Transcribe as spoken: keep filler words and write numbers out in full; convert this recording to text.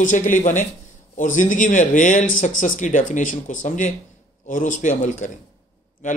दूसरे के लिए बने और ज़िंदगी में रियल सक्सेस की डेफिनेशन को समझें और उस पर अमल करें।